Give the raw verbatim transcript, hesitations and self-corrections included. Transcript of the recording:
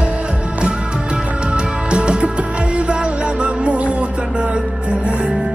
Vaikka päivällä mä muuta näyttelen.